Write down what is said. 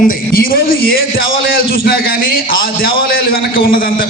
ఉంది. ఈ రోజు ఏ దేవాలయాలు చూసినా కానీ ఆ దేవాలయాల వెనక ఉన్నదంతా.